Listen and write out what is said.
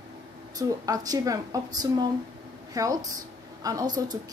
to achieve an optimum health and also to